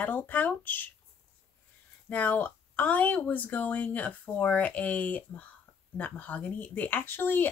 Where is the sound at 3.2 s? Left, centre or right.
Centre.